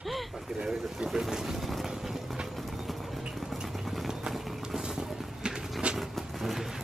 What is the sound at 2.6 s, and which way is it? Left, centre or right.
Vehicle, centre.